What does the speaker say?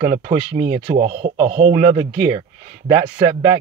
going to push me into a whole nother gear. That setback.